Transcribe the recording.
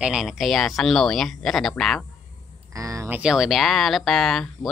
Cây này là cây săn mồi nhá, rất là độc đáo. Ngày xưa hồi bé lớp 4.